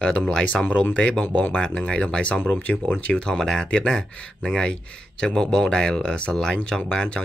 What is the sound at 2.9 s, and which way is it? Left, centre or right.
Speech, centre.